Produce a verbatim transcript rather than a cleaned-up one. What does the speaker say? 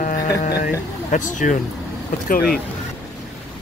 That's June. Let's go eat.